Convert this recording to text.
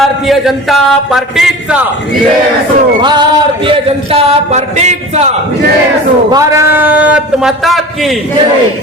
भारतीय जनता पार्टीचा, भारतीय जनता पार्टीचा, भारत माता की.